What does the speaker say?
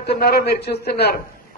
మీరు చూస్తున్నారు.